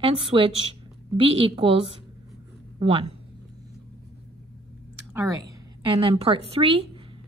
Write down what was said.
And switch b equals 1. All right, and then part 3,